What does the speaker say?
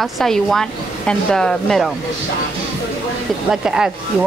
Outside, you want in the middle, like an X. You